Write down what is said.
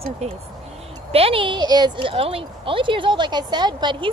Peace. Benny is only 2 years old, like I said, but he's